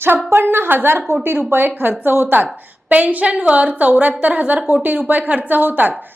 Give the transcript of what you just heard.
56,000 कोटी रुपये खर्च होतात. पेन्शनवर 74,000 कोटी रुपये खर्च होतात.